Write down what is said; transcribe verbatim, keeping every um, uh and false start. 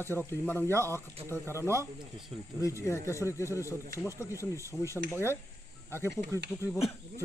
Tui manangya কারণ কেশরী কেশরী সমস্ত কিছু সমস্যা বয়ে আকে পুকুরি পুকুরি।